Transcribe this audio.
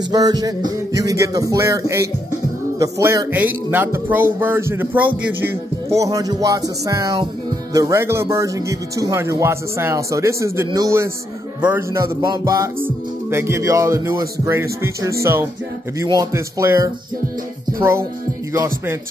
Version, you can get the Flare 8. The Flare 8, not the Pro version. The Pro gives you 400 watts of sound. The regular version gives you 200 watts of sound. So this is the newest version of the Bumpboxx that give you all the newest, greatest features. So if you want this Flare Pro, you're gonna spend